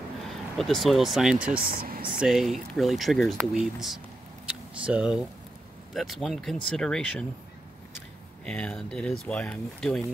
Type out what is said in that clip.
What the soil scientists say really triggers the weeds. So that's one consideration, and it is why I'm doing